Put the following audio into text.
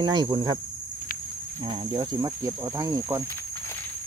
ในพุ้นครับ เดี๋ยวสิมาเก็บเอาทางนี้ก่อน